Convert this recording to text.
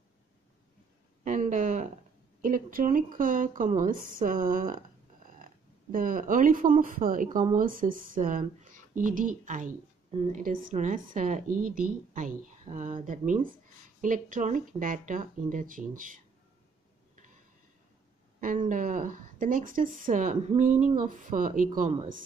And electronic commerce, the early form of e-commerce is EDI. It is known as EDI. That means electronic data interchange. And the next is meaning of e-commerce.